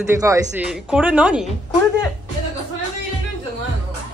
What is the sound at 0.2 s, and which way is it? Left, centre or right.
Speech, centre.